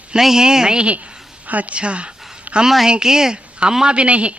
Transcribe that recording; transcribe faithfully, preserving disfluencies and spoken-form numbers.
नहीं है? नहीं है। अच्छा, अम्मा है कि? अम्मा भी नहीं।